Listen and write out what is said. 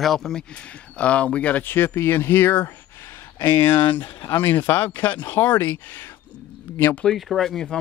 Helping me. We got a chippy in here, and I mean, if I'm cutting hardy, you know, please correct me if I'm